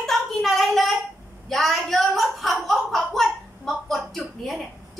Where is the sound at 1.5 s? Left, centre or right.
Centre.